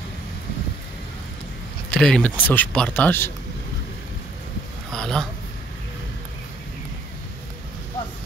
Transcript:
الدراري ما تنساوش partage. Voilà.